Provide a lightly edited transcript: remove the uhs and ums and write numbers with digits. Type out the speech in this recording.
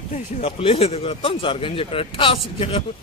د خولې له دې ګوره تم څرګند یې کړه ټاس کې.